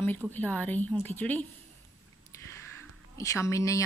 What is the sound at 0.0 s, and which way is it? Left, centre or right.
Speech, centre.